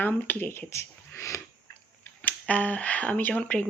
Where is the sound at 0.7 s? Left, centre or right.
Left.